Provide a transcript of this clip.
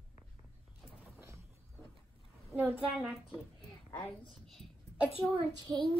No, that's not you. If you want to change.